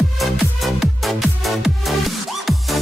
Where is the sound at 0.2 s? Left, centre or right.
Centre.